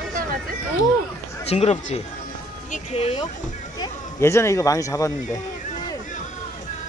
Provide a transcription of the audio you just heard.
오! 징그럽지? 이게 개예요? 예전에 이거 많이 잡았는데.